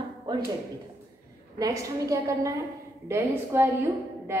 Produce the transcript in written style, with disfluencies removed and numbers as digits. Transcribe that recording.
और जेड भी था। नेक्स्ट हमें क्या करना है, del square u del।